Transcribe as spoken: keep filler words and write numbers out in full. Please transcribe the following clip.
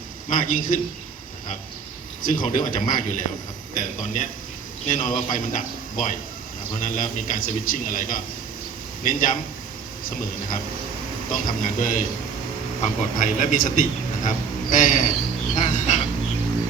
มากยิ่งขึ้นนะครับ ซึ่งของเดิมอาจจะมากอยู่แล้วนะครับ แต่ตอนเนี้ยแน่นอนว่าไฟมันดับบ่อยนะครับเพราะฉะนั้นแล้วมีการ switching อะไรก็ เน้นย้ำ เสมอนะครับ ต้องทำงานด้วย ความปลอดภัยและมีสตินะครับ แต่ถ้าหาก